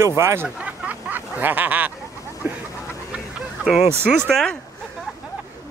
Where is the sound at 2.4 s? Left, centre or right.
Right.